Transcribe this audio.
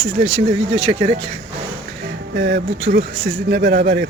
Sizler için de video çekerek bu turu sizinle beraber yapacağım.